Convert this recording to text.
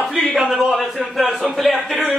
Flygande varelsen föll som till efter.